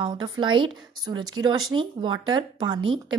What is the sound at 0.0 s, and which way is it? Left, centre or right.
A woman's voice, centre.